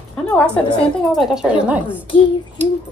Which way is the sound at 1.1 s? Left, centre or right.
Centre.